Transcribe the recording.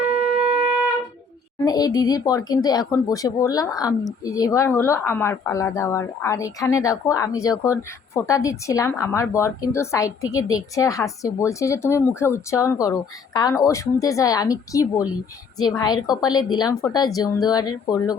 মানে এই দিদির পর কিন্তু এখন বসে পড়লাম আমি, এবার হলো আমার পালা দেওয়ার। আর এখানে দেখো আমি যখন ফোঁটা দিচ্ছিলাম, আমার বর কিন্তু সাইড থেকে দেখছে আর হাসছে, বলছে যে তুমি মুখে উচ্চারণ করো, কারণ ও শুনতে চায় আমি কি বলি, যে ভাইয়ের কপালে দিলাম ফোঁটা, জমদুয়ারের পড়লো।